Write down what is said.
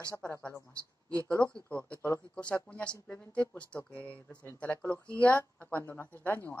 Casa para palomas. Y ecológico, ecológico se acuña simplemente puesto que referente a la ecología, a cuando no haces daño.